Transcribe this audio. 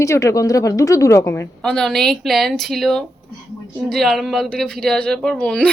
নিচে ওটার গন্ধটা ভালো, দুটো দু রকমের। আমাদের অনেক প্ল্যান ছিল যে আরামবাগ থেকে ফিরে আসার পর বন্ধু।